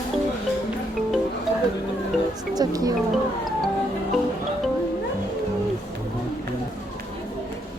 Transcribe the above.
진짜 귀여워.